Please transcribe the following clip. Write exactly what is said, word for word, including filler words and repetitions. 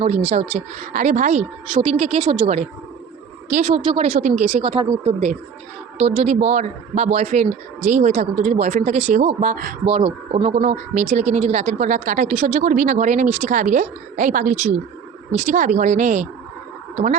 ওর হিংসা হচ্ছে। আরে ভাই, সতীনকে কে সহ্য করে? কে সহ্য করে সতীনকে? সে কথা আগে উত্তর দে। তোর যদি বর বা বয়ফ্রেন্ড যেই হয়ে থাকুক, তোর যদি বয়ফ্রেন্ড থাকে সে হোক বা বর হোক, অন্য কোনো মেয়ে ছেলেকে নিয়ে যদি রাতের পর রাত কাটায়, তুই সহ্য করবি না ঘরে এনে মিষ্টি খাওয়াবি রে? এই পাগলি চু, মিষ্টি খাওয়াবি ঘরে এনে? তোমার না।